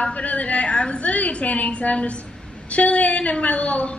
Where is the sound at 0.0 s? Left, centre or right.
Left.